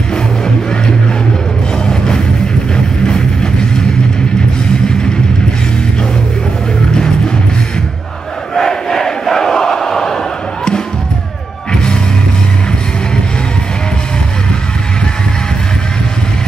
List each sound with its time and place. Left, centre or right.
2.7 s vehicle: left
8.5 s crowd: centre
11.7 s music: centre